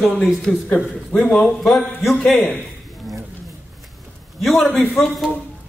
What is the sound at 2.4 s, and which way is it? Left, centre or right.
Speech, left.